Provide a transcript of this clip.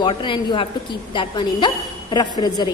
Water and you have to keep that one in the refrigerator.